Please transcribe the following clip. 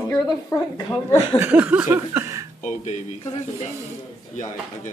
You're the front cover. Said, oh baby. Because there's a baby. Yeah, I get.